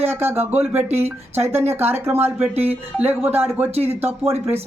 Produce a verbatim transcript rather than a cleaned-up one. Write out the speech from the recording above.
గగ్గోలు పెట్టి, చైతన్య కార్యక్రమాలు పెట్టి, లేకపోతే ఆడికి వచ్చి ఇది తప్పు అని ప్రెస్.